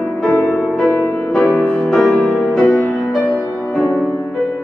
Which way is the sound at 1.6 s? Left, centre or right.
Centre.